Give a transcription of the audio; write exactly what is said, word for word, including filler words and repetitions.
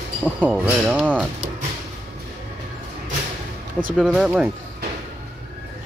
Oh, right on. What's a bit of that length?